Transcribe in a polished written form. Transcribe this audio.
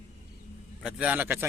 ప్రతి దానిలో ఖచ్చితంగా.